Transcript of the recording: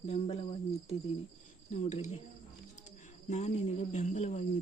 ಬೆಂಬಲವಾಗಿ ನಿಂತಿದ್ದೀನಿ. ನೋಡ್ರಿ ಇಲ್ಲಿ, ನಾನು ನಿನಗೆ ಬೆಂಬಲವಾಗಿ.